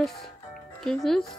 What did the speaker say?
Give this.